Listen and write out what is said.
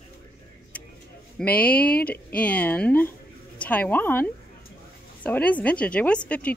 Made in Taiwan. So it is vintage. It was 50.